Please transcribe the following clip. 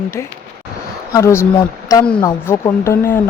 ఆ రోజు మొత్తం నవ్వుకుంటూనే.